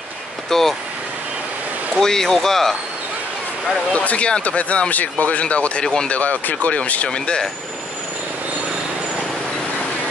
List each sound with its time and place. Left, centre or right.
0.5 s speech: centre
2.0 s speech: centre
3.9 s speech: left
7.1 s speech: centre